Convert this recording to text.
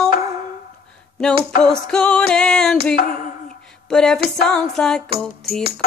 No postcode envy, but every song's like gold teeth.